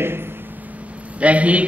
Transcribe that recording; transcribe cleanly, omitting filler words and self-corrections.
That he